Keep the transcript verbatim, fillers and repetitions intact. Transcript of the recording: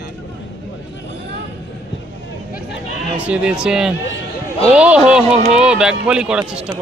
বসিয়ে দিয়েছেন। ও হো হো হো, ব্যাক বলই করার চেষ্টা।